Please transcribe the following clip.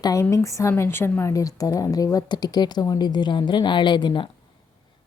Timings ಸಹ mention ಮಾಡಿರ್ತಾರೆ. ಅಂದರೆ ಇವತ್ತು ಟಿಕೆಟ್ ತೊಗೊಂಡಿದ್ದೀರಾ ಅಂದರೆ ನಾಳೆ ದಿನ.